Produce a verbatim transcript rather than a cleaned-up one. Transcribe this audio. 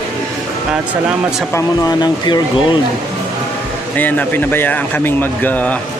At salamat sa pamunuan ng Puregold. Ayan na pinabayaan kaming mag uh,